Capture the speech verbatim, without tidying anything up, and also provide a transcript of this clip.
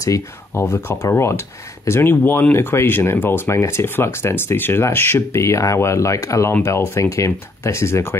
Of the copper rod. There's only one equation that involves magnetic flux density, so that should be our like alarm bell thinking this is an equation.